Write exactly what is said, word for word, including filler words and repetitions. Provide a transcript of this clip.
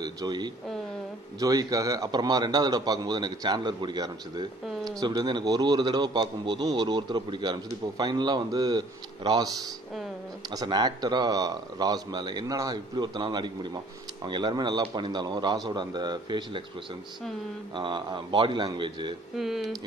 Joey. ஜோயிக்காக அப்புறமா ரெண்டாவது தடவை பார்க்கும்போது எனக்கு சாண்ட்லர் பிடிக்க ஆரம்பிச்சது. ஸோ இப்படி வந்து எனக்கு ஒரு ஒரு தடவை பார்க்கும்போதும் ஒரு ஒருத்தரை பிடிக்க ஆரம்பிச்சது. இப்போ ஃபைனலாக வந்து ராஸ் அஸ் அன் ஆக்டரா ராஸ் மேலே என்னடா இப்படி ஒருத்தனால நடிக்க முடியுமா? அவங்க எல்லாருமே நல்லா பண்ணியிருந்தாலும் ராஸோட அந்த facial expressions, body language.